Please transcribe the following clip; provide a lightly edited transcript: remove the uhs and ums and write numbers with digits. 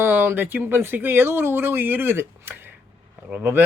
அந்த சிம்பன்சிக்கும் ஏதோ ஒரு உறவு இருக்குது. ரொம்ப.